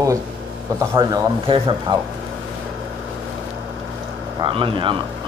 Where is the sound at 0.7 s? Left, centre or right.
Centre.